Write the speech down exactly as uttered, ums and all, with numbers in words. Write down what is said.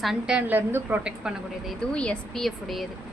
சன்டேன்லேருந்து protect பண்ணக்கூடியது. இதுவும் SPF உடையது.